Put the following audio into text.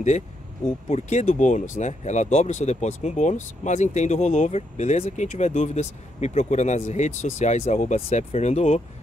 O porquê do bônus, né? Ela dobra o seu depósito com bônus, mas entenda o rollover, beleza? Quem tiver dúvidas, me procura nas redes sociais, @cepfernandoo.